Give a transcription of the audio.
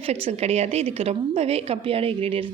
எஃபெக்ட்ஸும் கிடையாது. இதுக்கு ரொம்பவே கம்மியான இன்க்ரீடியன்ஸ்.